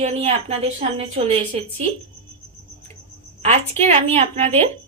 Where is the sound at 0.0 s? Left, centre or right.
Centre.